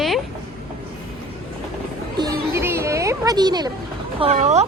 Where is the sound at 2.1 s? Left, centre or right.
Centre.